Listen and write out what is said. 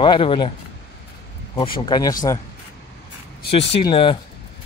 Разговаривали. В общем, конечно, все сильно.